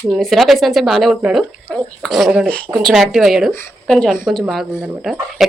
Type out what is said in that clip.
Syrup వేసినంత బాగానే ఉంటున్నాడు, కొంచెం యాక్టివ్ అయ్యాడు. కానీ జలుబు కొంచెం బాగుందనమాట.